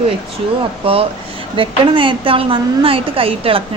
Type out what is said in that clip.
വെച്ചു. അപ്പോൾ വെക്കണ നേരത്തെ നമ്മൾ നന്നായിട്ട് കൈയിട്ട് ഇളക്കുന്നുണ്ട്.